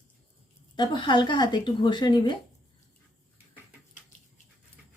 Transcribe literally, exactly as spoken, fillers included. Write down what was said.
তারপর হালকা হাতে একটু ঘষে নিবে।